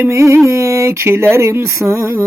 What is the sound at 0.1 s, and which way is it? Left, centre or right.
Speech, right.